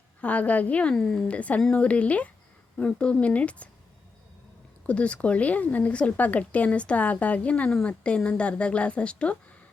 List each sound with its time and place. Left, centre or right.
0.2 s speech: centre
4.9 s speech: centre